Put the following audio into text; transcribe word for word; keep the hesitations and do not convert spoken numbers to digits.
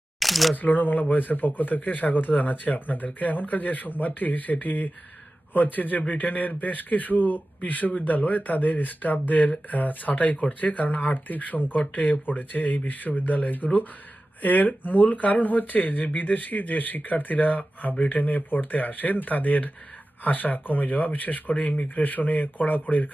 Viewers, London Bangla ভয়েসের পক্ষ থেকে স্বাগত জানাচ্ছি আপনাদেরকে। এখনকার যে সংবাদটি, সেটি হচ্ছে যে ব্রিটেনের বেশ কিছু বিশ্ববিদ্যালয় তাদের স্টাফদের ছাঁটাই করছে, কারণ আর্থিক সংকটে পড়েছে এই বিশ্ববিদ্যালয়গুলো। এর মূল কারণ হচ্ছে যে বিদেশি যে শিক্ষার্থীরা ব্রিটেনে পড়তে আসেন তাদের আসা কমে যাওয়া, বিশেষ করে ইমিগ্রেশনে কড়াকড়ির।